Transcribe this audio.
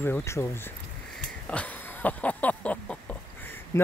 Autre chose.